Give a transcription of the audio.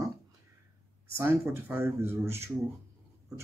Sine 45 is equal to